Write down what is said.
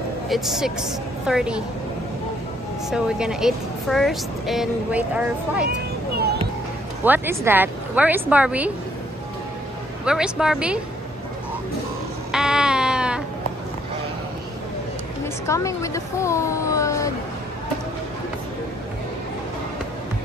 It's 6:30. So we're gonna eat first and wait our flight. What is that? Where is Barbie? Where is Barbie? Ah! He's coming with the food.